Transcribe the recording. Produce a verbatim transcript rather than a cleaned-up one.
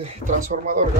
Transformador.